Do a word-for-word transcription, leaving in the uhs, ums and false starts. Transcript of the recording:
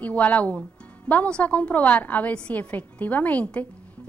igual a uno. Vamos a comprobar a ver si efectivamente